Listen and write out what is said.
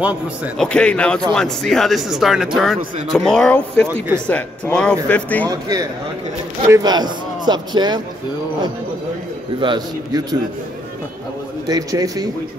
1%. Okay, now it's 1. See how this is starting to turn? 1%, okay. Tomorrow, 50%. Tomorrow, 50. Okay. Rivas, what's up, champ? Rivas, YouTube. Dave Chaffee.